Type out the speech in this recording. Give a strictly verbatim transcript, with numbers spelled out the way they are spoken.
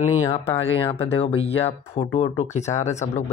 यहाँ पे आ गए, यहाँ पे देखो भैया फोटो वोटो खिंचा रहे सब लोग।